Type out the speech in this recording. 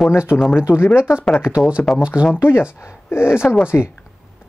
Pones tu nombre en tus libretas para que todos sepamos que son tuyas. Es algo así.